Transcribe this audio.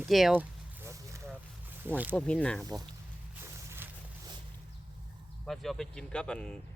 แจ่ว สวัสดีครับ ห่วย พวกเห็นหน้าบ่ ว่าสิเอาไปกินกับอัน